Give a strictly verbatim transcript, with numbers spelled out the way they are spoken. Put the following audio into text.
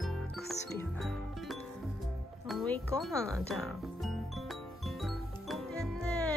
ぐっすりやな。もう行こう、ななちゃん。ごめんね。